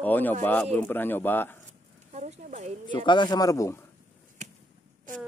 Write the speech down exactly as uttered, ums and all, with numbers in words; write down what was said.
Oh, nyoba, belum pernah nyoba. Harus nyobain. Suka gak sama rebung?